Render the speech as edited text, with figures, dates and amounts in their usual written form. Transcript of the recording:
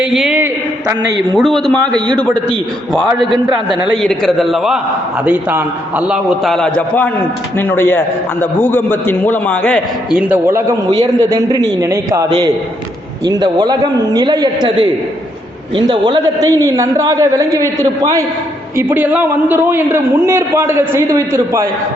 தன்னை முழுவதுமாக ஈடுபடுத்தி வாழுகின்ற அந்த நிலை இருக்கிறதல்லவா, அதைத்தான் அல்லாஹு தாலா ஜப்பானினுடைய அந்த பூகம்பத்தின் மூலமாக இந்த உலகம் உயர்ந்ததென்று நீ நினைக்காதே, இந்த உலகம் நிலையற்றது, இந்த உலகத்தை நீ நன்றாக விளங்கி வைத்திருப்பாய், இப்படியெல்லாம் வந்துரும் என்று முன்னேற்பாடுகள் செய்து வைத்திருப்பாய்.